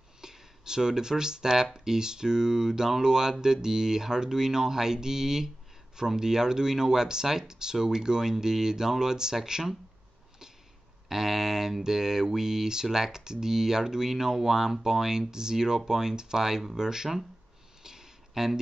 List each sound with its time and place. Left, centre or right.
0.2 s speech: centre
11.1 s speech: centre
17.8 s a sound: centre